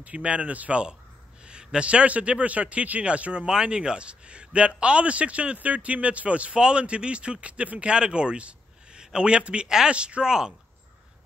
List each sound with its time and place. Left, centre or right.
0.0 s a man's voice: right